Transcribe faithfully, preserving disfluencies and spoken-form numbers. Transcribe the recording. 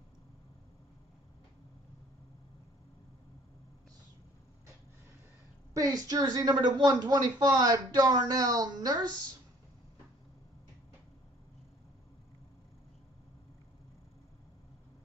Base jersey number to one twenty-five, Darnell Nurse.